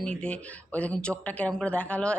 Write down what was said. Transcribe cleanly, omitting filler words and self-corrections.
নিতে। ওই দেখুন চোখটা কেরম করে দেখালো।